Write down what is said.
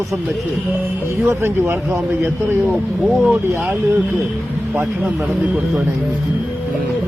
ദിവസം വെച്ച് 25 വർഷമാകുമ്പോൾ എത്രയോ കോടി ആളുകൾക്ക് ഭക്ഷണം വിളമ്പി കൊടുത്തവനായി നിൽക്കുന്നത്.